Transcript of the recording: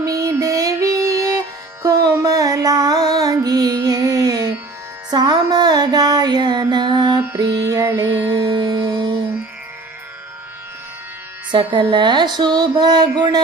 ದೇವಿಯೇ ಕೋಮಲಾಂಗಿಯೇ ಸಾಮಗಾಯನ ಪ್ರಿಯಳೇ. ಸಕಲ ಶುಭ ಗುಣ.